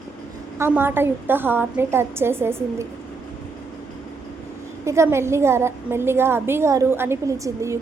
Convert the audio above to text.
ఆ మాట యుక్త హార్ట్ని టచ్ చేసేసింది. ఇక మెల్లిగా అభి గారు అని పిలిచింది.